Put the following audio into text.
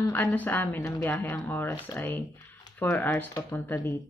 Ano sa amin, ang biyahe, ang oras ay 4 hours papunta dito.